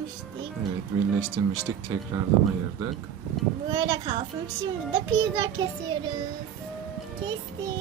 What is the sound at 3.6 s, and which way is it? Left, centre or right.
A child's voice, centre.